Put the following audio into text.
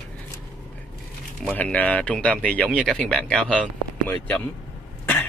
Màn hình trung tâm thì giống như các phiên bản cao hơn, 10.